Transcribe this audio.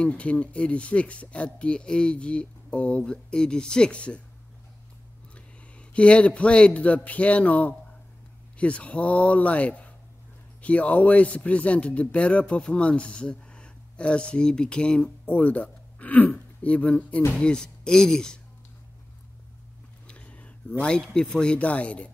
1986 at the age of 86. He had played the piano his whole life. He always presented better performances as he became older, even in his 80s. Right before he died.